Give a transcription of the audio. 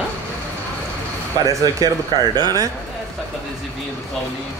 Parece que era do Cardan, né? É, tá com o adesivinho do Paulinho.